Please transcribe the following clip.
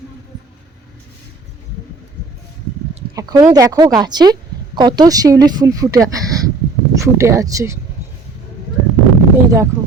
এখনো দেখো গাছে কত শিউলি ফুল ফুটে ফুটে আছে, এই দেখো।